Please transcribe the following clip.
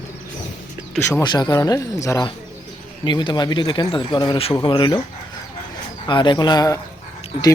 একটু সমস্যার কারণে। যারা নিয়মিত আমার ভিডিও দেখেন তাদেরকে অনেক অনেক শুভকামনা রইল। আর এখন ডিম।